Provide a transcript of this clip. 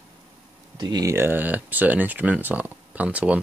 the certain instruments like Panta 1.